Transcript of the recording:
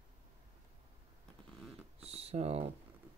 So.